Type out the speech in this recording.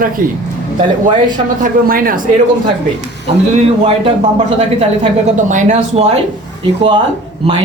রাখি, তাহলে ওয়াই এর সামনে থাকবে মাইনাস, এরকম থাকবে। আমি যদি ওয়াইটা বাম পাশে রাখি, তাহলে থাকবে কত? Minus y equal.